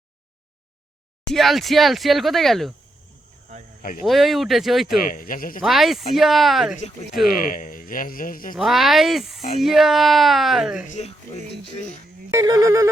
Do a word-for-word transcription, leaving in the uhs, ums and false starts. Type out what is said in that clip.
শিয়াল শিয়াল শিয়াল কোথায় গেল? ওই ওই উঠেছে, ওই তো ভাই শিয়াল, তো ভাই শিয়াল। লো, লো, লো, লো।